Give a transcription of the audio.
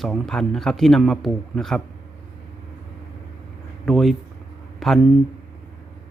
2 พันธุ์นะครับที่นำมาปลูกนะครับ โดย พันธุ์